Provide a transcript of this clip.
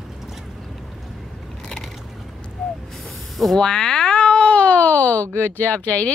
Wow, good job, Jaden.